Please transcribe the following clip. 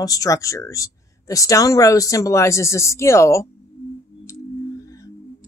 Structures. The stone rose symbolizes the skill.